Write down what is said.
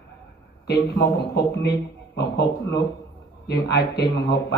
ចេញឈ្មោះបង្ហូបនេះបង្ហូបនោះយើងអាចចេញបង្ហូប។